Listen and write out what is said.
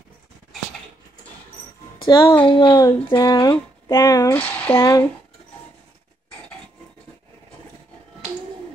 Down, down, down, down.